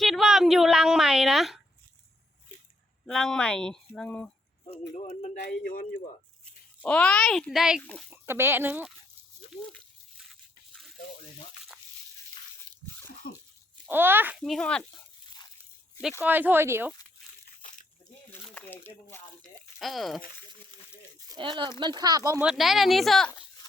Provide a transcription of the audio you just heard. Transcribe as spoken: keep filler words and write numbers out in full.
คิดว่ามันอยู่รังใหม่นะ รังใหม่รังนู้น เออดูมันได้ย้อนอยู่บ่ โอ้ย ได้กระเบะหนึง โอ้ยมีหอด ได้ก้อยถ้วยเดียว เออ เออมันขาบเอาหมดได้นะนี่เซอะ